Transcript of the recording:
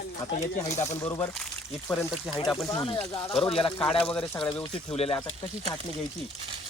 आता याची हाईट आपण बरोबर इथपर्यंतची हाईट आपण ठेवली, बरोबर. याला काड्या वगैरे सगळ्या व्यवस्थित ठेवलेल्या आहे. आता कशी छाटणी घ्यायची?